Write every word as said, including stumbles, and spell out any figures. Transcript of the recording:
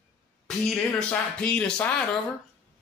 Peed in her side, peed inside of her.